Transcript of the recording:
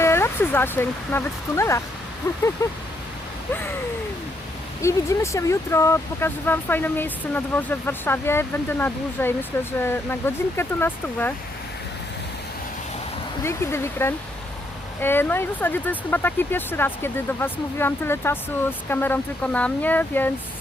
Lepszy zasięg, nawet w tunelach. I widzimy się jutro, pokażę Wam fajne miejsce na dworze w Warszawie. Będę na dłużej, myślę, że na godzinkę to na stówę. Dzięki, Dewikren. No i w zasadzie to jest chyba taki pierwszy raz, kiedy do Was mówiłam tyle czasu z kamerą tylko na mnie, więc